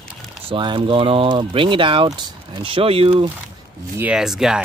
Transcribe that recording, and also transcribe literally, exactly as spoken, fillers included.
So I am gonna bring it out and show you. Yes, guys.